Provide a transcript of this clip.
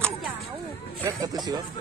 Jauh. Ya, kata siapa?